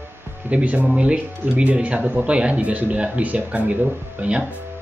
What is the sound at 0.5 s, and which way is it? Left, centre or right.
Speech, right.